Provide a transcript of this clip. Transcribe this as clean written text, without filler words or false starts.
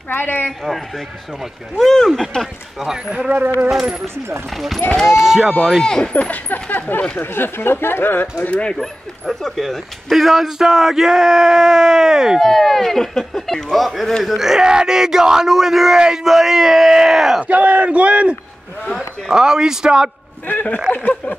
Ryder. Oh, thank you so much, guys. Woo! Ryder, Ryder, Ryder. Never seen that before. Yeah, buddy. Is your foot okay? All right. How's your ankle? That's okay, I think. He's unstuck! Yay! Oh, it is. Yeah, dude, go on to win the race, buddy! Yeah! Let's go, Aaron Gwin! Oh, he stopped.